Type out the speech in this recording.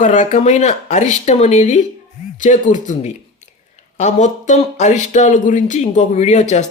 ఒక రకమైన అరిష్టం అనేది చేకూరుతుంది. ఆ మొత్తం అరిష్టాల గురించి ఇంకొక వీడియో చేస్తాను.